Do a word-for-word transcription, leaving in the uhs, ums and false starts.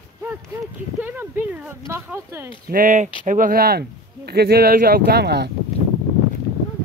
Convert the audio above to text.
Ja, kijk, kijk maar binnen. Dat mag altijd. Nee, heb ik wel gedaan. Ik heb het hele huis op camera.